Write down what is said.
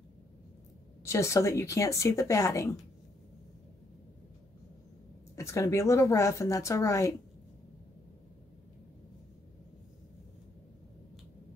Just so that you can't see the batting. It's going to be a little rough, and that's all right.